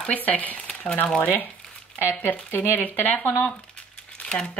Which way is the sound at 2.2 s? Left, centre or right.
Left.